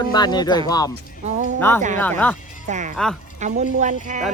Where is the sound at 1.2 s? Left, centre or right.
Right.